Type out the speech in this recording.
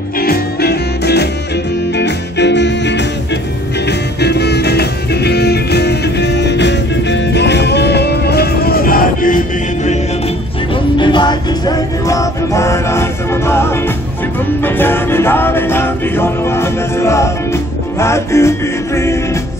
Life could be a dream. She put me like a shaking rock in paradise up above. She put me tell me, darling, I'm the only one that you love. Life could be a dream.